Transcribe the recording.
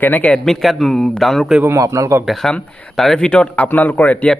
কেনেকৈ admit card download কৰিব মই আপোনালোকক দেখাম। তাৰে ভিতৰত আপোনালোকৰ এতিয়া।